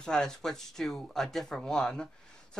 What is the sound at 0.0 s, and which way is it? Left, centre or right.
Speech, centre.